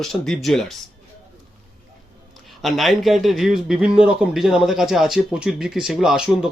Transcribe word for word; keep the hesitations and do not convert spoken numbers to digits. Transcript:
অনুষ্ঠান দীপ জুয়েলার্স। আর নাইন ক্যারেটের হিউজ বিভিন্ন রকম ডিজাইন আমাদের কাছে আছে, প্রচুর বিক্রি, সেগুলো আসুন।